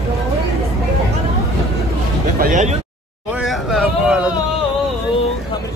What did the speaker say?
Para allá yo voy a la.